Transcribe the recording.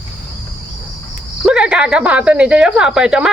มันก็กากบาทตัวนี้ เจ้าอย่าฟ้าวไป เจ้ามา